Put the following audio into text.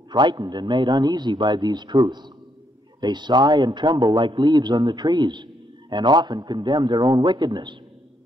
Frightened and made uneasy by these truths, they sigh and tremble like leaves on the trees, and often condemn their own wickedness.